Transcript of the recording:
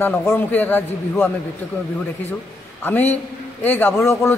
নগৰমুখী এটা যি বিহু, আমি ব্যতিক্ৰমী বিহু দেখিছোঁ। আমি এই গাভৰুসকলো।